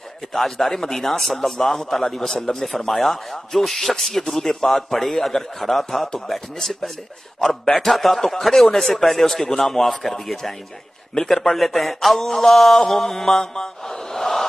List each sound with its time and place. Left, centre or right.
0.3 s a man's voice: centre
13.4 s mantra: centre